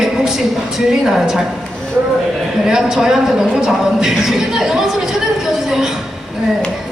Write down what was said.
혹시 들리나요, 잘? 그래요? 저희한테 너무 작은데 지금. 최대 음악 소리 최대한 키워주세요. 네.